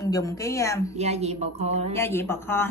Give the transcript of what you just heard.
Dùng cái gia vị bò kho đó. Gia vị bò kho.